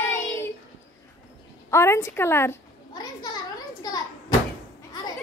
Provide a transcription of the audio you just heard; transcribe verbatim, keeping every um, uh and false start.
Orange colour. Orange colour, orange colour.